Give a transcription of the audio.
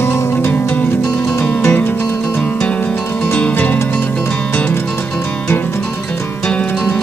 (no speech)